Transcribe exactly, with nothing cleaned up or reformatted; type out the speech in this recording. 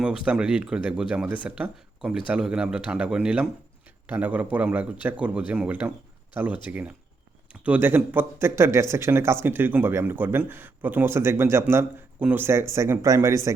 অবস্থা আমরা রিড করে দেখবো যে আমাদের সেটটা কমপ্লিট চালু হয়ে কিনা। আমরা ঠান্ডা করে নিলাম। ঠান্ডা করার পর আমরা চেক করবো যে মোবাইলটা চালু হচ্ছে কিনা। তো দেখেন, প্রত্যেকটা ডেড সেকশনের কাজ কিন্তু এরকমভাবে আপনি করবেন। প্রথম অবস্থায় দেখবেন যে আপনার কোনো সেকেন্ড প্রাইমারি।